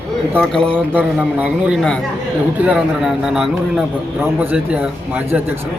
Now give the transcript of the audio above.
ಇಂಥ ಕಲಾವಂತರು ನಮ್ಮ ನಾಗನೂರಿನ ಹುಟ್ಟಿದಾರೆ ಅಂದ್ರೆ ನಾನು ನಾಗನೂರಿನ ಗ್ರಾಮ ಪಂಚಾಯತಿಯ ಮಾಜಿ ಅಧ್ಯಕ್ಷರು.